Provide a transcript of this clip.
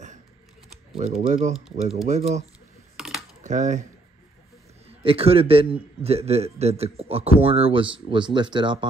Wiggle, wiggle, wiggle, wiggle. Okay. It could have been that a corner was lifted up.